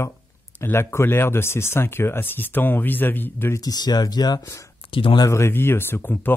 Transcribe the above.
La colère de ses 5 assistants vis-à-vis de Laetitia Avia, qui dans la vraie vie se comporte.